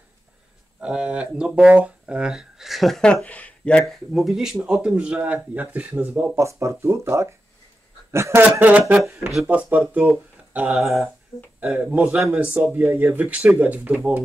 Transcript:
No bo jak mówiliśmy o tym, że jak to się nazywało, Passepartout, tak? Że Passepartout możemy sobie je wykrzywiać w dowolny